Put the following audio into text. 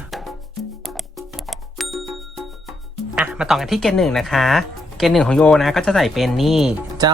อ่ะมาต่อกันที่เกณฑ์หนึ่งนะคะ เกณฑ์หนึ่งของโยนะก็จะใส่เป็นนี่เจ้า